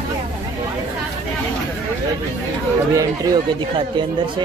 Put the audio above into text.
अभी एंट्री होके दिखाते हैं अंदर से।